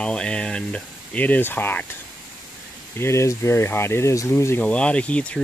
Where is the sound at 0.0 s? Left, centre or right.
Centre.